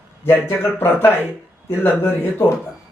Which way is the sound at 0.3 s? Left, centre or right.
Left.